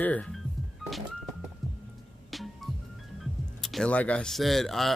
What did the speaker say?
Here. And like I said, I